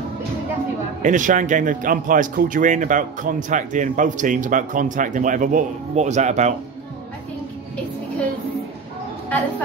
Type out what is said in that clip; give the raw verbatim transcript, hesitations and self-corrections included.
We can definitely work. In the Shan game, the umpires called you in about contacting both teams, about contacting whatever. What, what was that about? I think it's because at the